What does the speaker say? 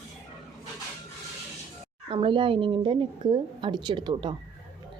നമ്മൾ ലൈനിങ്ങിന്റെ നെക്ക് അടിച്ചെടുത്തു കേട്ടോ.